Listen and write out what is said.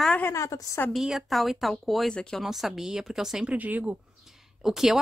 Ah, Renata, tu sabia tal e tal coisa que eu não sabia, porque eu sempre digo, o que eu